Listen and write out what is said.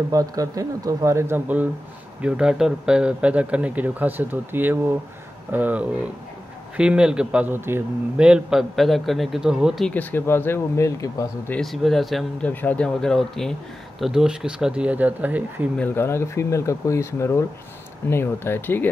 बात करते हैं ना, तो फॉर एग्ज़ाम्पल जो डॉटर पैदा करने की जो खासियत होती है वो फीमेल के पास होती है। मेल पैदा करने की तो होती किसके पास है? वो मेल के पास होती है। इसी वजह से हम जब शादियां वगैरह होती हैं तो दोष किसका दिया जाता है? फीमेल का। हालांकि फीमेल का कोई इसमें रोल नहीं होता है, ठीक है।